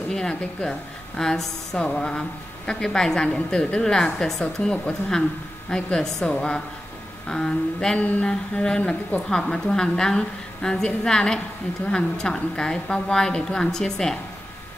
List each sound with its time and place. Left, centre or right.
0.1 s a woman's voice: centre
8.0 s a woman's voice: left